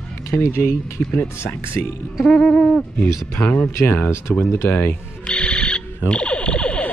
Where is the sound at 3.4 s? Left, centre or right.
Left.